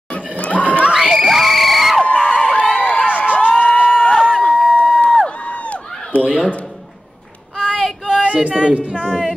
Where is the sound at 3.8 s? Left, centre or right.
Centre.